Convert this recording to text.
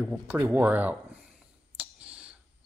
Pretty wore out.